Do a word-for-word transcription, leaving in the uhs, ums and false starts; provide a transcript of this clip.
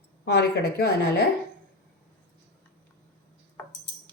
மாறி கிடைக்கும். அதனால்.